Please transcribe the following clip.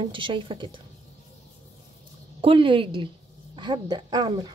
انت شايفه كده. كل رجلي هبدأ اعمل.